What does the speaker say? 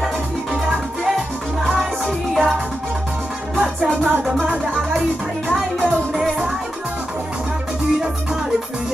日々だってないしや。まだまだ上がり足りないよね。叩き出すまでついて。